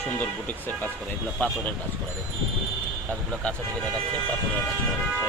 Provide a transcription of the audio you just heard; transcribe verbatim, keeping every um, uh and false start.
সুন্দর বুটিক্সের কাজ করা, এগুলো পাথরের কাজ করা। দেখুন কাজগুলো কাছে থেকে দেখাচ্ছে, পাথরের কাজ করা।